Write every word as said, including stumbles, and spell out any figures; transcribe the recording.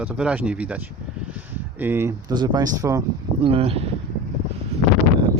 To wyraźnie widać. I drodzy Państwo,